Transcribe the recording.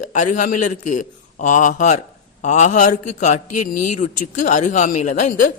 அருகாமையில் இருக்கு? ஆகாருக்கு காட்டிய நீரூற்றுக்கு அருகாமையில தான் இந்த